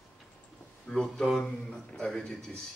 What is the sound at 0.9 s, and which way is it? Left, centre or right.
A man's voice, centre.